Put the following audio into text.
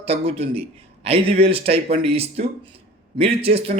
తగ్గుతుంది. 5,000 స్టైఫండ్ ఇస్తూ మీరు చేస్తున్న.